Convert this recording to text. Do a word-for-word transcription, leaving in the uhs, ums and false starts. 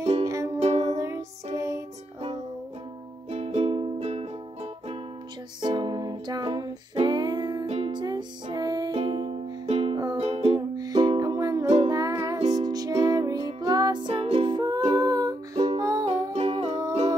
And roller skates, oh, just some dumb fantasy, oh. And when the last cherry blossom falls.